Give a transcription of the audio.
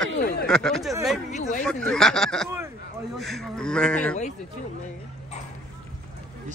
You just made me You wasting the chip. Man. You can't waste the chip, man.